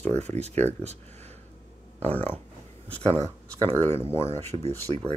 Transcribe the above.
Story for these characters. I don't know. It's kind of early in the morning. I should be asleep right